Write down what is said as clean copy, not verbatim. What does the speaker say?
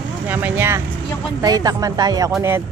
Nyaman ya. Yung condensed. Tayo takman tayo. Ako ne.